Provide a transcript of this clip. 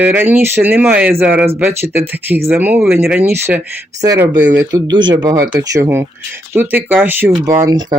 Раніше немає зараз, бачите, таких замовлень. Раніше все робили. Тут дуже багато чого. Тут і каші в банках.